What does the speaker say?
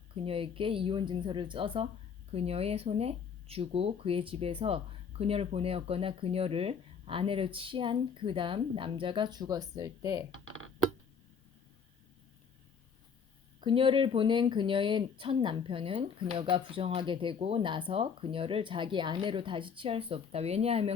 그녀에게 이혼 증서를 써서 그녀의 손에 주고 그의 집에서 그녀를 보내었거나 그녀를 아내로 취한 그 다음 남자가 죽었을 때 그녀를 보낸 그녀의 첫 남편은 그녀가 부정하게 되고 나서 그녀를 자기 아내로 다시 취할 수 없다. 왜냐하면